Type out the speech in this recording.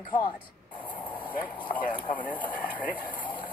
Caught. Okay, I'm coming in. Ready?